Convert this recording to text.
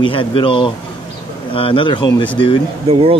We had good old another homeless dude. The world's